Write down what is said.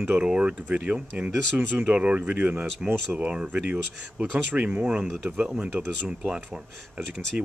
Org video. In this ZunZune.org video, and as most of our videos, we'll concentrate more on the development of the Zune platform. As you can see,